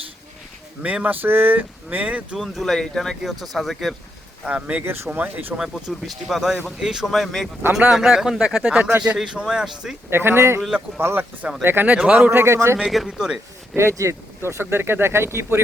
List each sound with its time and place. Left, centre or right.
0.8 s speech: centre
2.4 s speech: centre
4.4 s speech: centre
5.5 s speech: centre
7.8 s speech: centre
10.1 s speech: right
10.6 s speech: centre
10.9 s speech: right
11.9 s speech: centre
12.3 s speech: right
12.8 s speech: centre
13.7 s speech: right